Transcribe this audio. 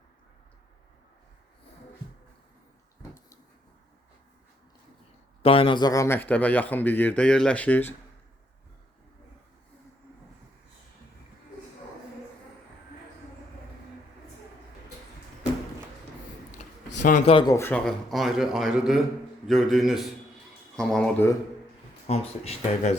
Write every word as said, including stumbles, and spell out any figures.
Dayanacağa, məktəbə yaxın bir yerdə yerləşir. Sanitar qovşağı ayrı-ayrıdır. Gördüyünüz hamamıdır. Hamısı işlək vəziyyətdə.